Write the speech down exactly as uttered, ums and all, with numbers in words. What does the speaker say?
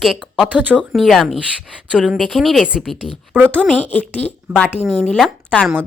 Cake অথচ নিরামিষ। চলুন দেখে নিই রেসিপিটি। প্রথমে একটি বাটি নিয়ে নিলাম, তার মধ্যে।